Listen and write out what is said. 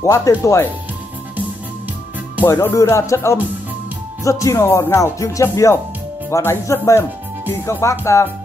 Quá tên tuổi, bởi nó đưa ra chất âm rất chi là ngọt ngào, tiếng chép nhiều và đánh rất mềm. Khi các bác